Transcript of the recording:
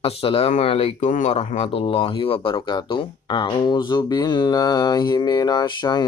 Assalamualaikum warahmatullahi wabarakatuh. A'udzu billahi.